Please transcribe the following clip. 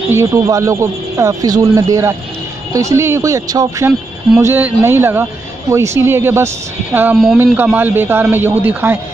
YouTube वालों को फिजूल में दे रहा है। तो इसलिए ये कोई अच्छा ऑप्शन मुझे नहीं लगा। वो इसीलिए कि बस मोमिन का माल बेकार में यहूदी खाएँ।